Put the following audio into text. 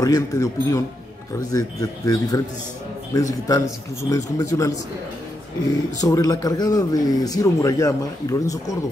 Corriente de opinión a través de diferentes medios digitales, incluso medios convencionales, sobre la cargada de Ciro Murayama y Lorenzo Córdova.